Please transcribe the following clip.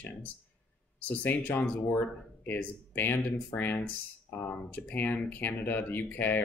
So St. John's wort is banned in France, Japan, Canada, the UK.